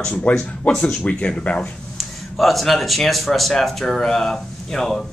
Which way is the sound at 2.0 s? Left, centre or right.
Centre.